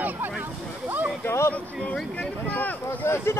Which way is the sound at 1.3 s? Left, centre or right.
Left.